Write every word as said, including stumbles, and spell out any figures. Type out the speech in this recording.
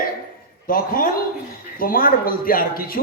তখন তোমার বলতে আর কিছু।